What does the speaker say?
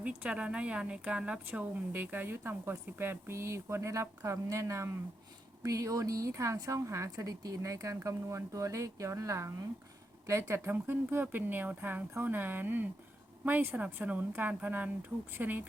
วิจารณญาณในการรับชม เด็กอายุต่ำกว่า 18 ปี ควรได้รับคำแนะนำ วิดีโอนี้ทางช่องหาสถิติในการคำนวณตัวเลขย้อนหลัง และจัดทำขึ้นเพื่อเป็นแนวทางเท่านั้น ไม่สนับสนุนการพนันทุกชนิด